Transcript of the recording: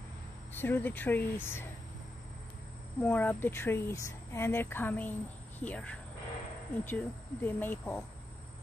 Through the trees, more up the trees, and they're coming here into the maple.